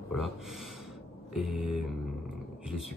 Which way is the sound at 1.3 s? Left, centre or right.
Centre.